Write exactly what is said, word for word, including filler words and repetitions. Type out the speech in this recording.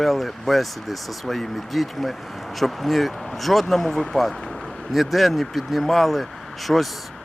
Вели бесіди зі своїми дітьми, щоб ні в жодному випадку ніде не піднімали щось.